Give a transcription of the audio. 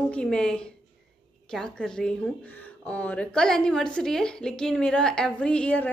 कि मैं क्या कर रही हूँ। और कल एनिवर्सरी है, लेकिन मेरा एवरी ईयर।